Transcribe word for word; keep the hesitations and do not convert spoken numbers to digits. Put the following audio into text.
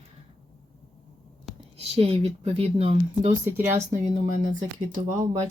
Ще й, відповідно, досить рясно він у мене заквітував. Бачите,